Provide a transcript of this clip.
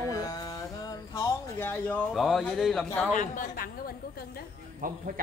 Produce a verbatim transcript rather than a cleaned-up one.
Nó thoáng ra vô. Rồi vậy đi làm câu. Bên bằng cái bên của cưng đó. Không phải.